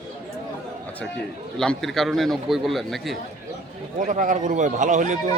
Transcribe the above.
আচ্ছা, কি লাম্পির কারণে 90 বললেন নাকি? কত টাকার গরু ভাই, ভালো হলে তো।